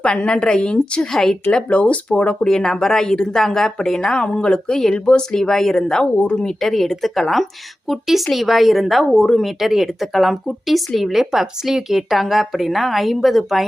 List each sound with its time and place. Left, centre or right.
0.0 s a woman's voice: left
1.7 s a woman's voice: left; by 9.2 s centre
9.2 s a woman's voice: centre
9.6 s speech: centre